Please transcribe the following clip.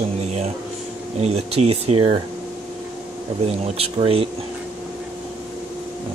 In any of the teeth here, everything looks great.